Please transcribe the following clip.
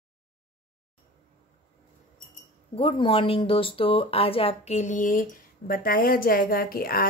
Good morning दोस्तों, आज आपके लिए बताया जाएगा कि आज।